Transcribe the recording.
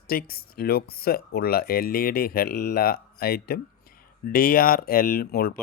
6 looks ഉള്ള LED ഹെഡ്ലൈറ്റും DRL ഉൾപ്പെടെ.